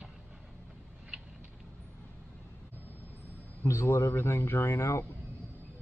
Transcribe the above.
Just let everything drain out.